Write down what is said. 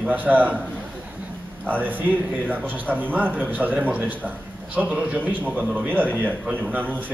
Vas a decir que la cosa está muy mal, pero que saldremos de esta. Vosotros, yo mismo, cuando lo viera, diría, coño, un anuncio.